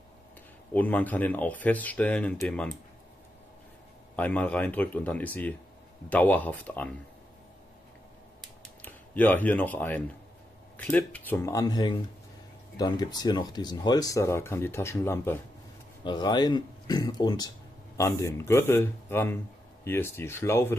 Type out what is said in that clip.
Und man kann ihn auch feststellen, indem man einmal reindrückt und dann ist sie dauerhaft an. Ja, hier noch ein Clip zum Anhängen. Dann gibt's hier noch diesen Holster, da kann die Taschenlampe rein und an den Gürtel ran. Hier ist die Schlaufe.